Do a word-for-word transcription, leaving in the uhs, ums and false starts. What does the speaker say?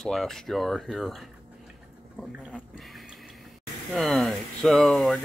Last jar here on that. All right, so I